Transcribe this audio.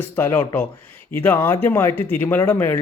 സ്ഥലം കേട്ടോ. ഇത് ആദ്യമായിട്ട് തിരുമലയുടെ മേളിൽ.